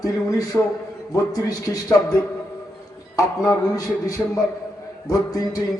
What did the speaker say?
তিনি 1932 খ্রিস্টাব্দে আপনার 19শে ডিসেম্বর ভোর 3টে।